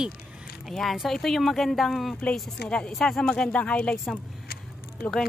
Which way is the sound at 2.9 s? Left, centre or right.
Centre.